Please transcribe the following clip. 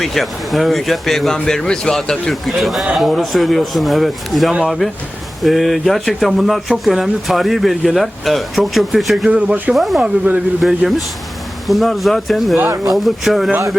Evet, Yüce Peygamberimiz ve Atatürk için. Doğru söylüyorsun, evet İlham abi. Gerçekten bunlar çok önemli tarihi belgeler. Evet. Çok çok teşekkür ederim. Başka var mı abi böyle bir belgemiz? Bunlar zaten Var, var. oldukça önemli. Var.